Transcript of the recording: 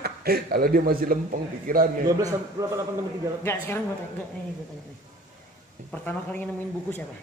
Kalau dia masih lempeng pikirannya. 12 8 8 tambah 3. Enggak, sekarang gue tanya, enggak, nih gue tanya nih. Pertama kali nemuin buku siapa?